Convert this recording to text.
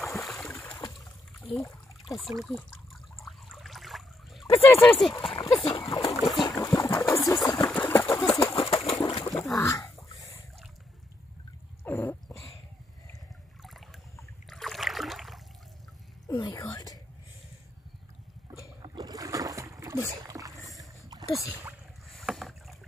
এই পেছে নাকি? পেছে পেছে পেছে পেছে পেছে পেছে পেছে। Oh my God. This.